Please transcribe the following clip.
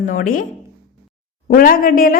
ನೋಡಿ. ಉಳ್ಳಾಗಡ್ಡಿ ಎಲ್ಲ.